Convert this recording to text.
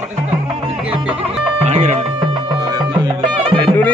రెండు.